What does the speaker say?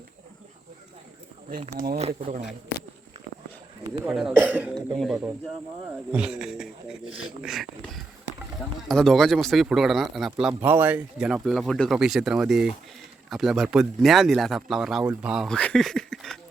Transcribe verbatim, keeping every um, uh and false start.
Photo काढ. आता दोघांचे मस्त फोटो काढणार आणि आपला भाव आहे, ज्यानं आपल्याला फोटोग्राफी क्षेत्रामध्ये आपल्याला भरपूर ज्ञान दिला, असा आपला राहुल भाव.